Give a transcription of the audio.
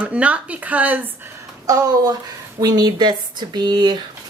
Not because, oh, we need this to be